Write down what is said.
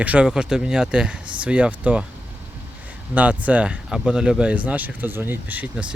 Якщо ви хочете обміняти своє авто на це або на любе із наших, то дзвоніть, пишіть на.